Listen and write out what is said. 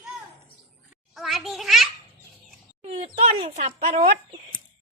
สวัสดีครับ คือต้นสับปะรด